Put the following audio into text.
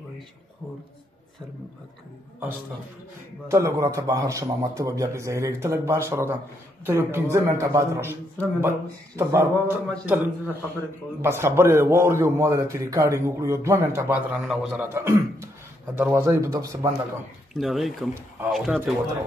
وایي چې خور سر مې باد کړی. استغفر. ته لږ راته بهر شه ماما، ته به بیا پرې زهرېږې. ته لږ بهر شه راته، ته یو 5 منټه بعد راشه. ته بهر، بس خبرې واورېدې او ما درته ریکارډینګ وکړو. یو 2 منټه بعد راننوځه راته. دروازه یې په دپسې بنده کړه. دغه کوم. او دلته.